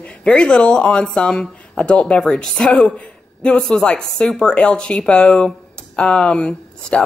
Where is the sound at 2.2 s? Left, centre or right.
Centre.